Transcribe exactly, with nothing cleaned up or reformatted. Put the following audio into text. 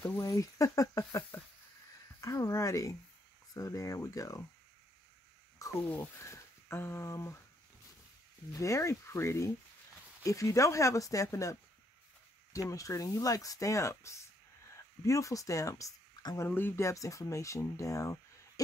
The way. Alrighty. So there we go. Cool. Um, very pretty. If you don't have a Stampin' Up! Demonstrating, you like stamps, beautiful stamps, I'm gonna leave Deb's information down.